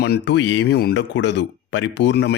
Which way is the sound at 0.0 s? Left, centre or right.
Left.